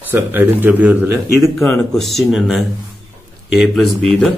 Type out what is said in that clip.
So identity எப்படி வருது இல்லையா? இதுக்கான கொஸ்டின் என்ன? A plus B the